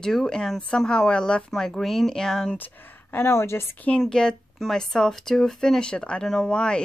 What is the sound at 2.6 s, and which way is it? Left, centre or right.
Speech, left.